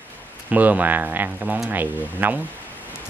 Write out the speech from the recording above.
Mưa mà ăn cái món này nóng.